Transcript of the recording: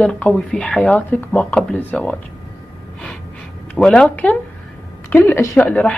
قوي في حياتك ما قبل الزواج، ولكن كل الأشياء اللي راح.